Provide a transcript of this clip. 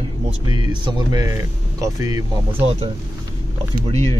Mostly summer में काफ़ी वहाँ मज़ा आता है, काफ़ी बड़ी है।